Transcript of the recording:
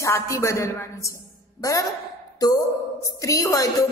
જાતિ બદલવાની છે, બરાબર? તો સ્ત્રી હોય તો.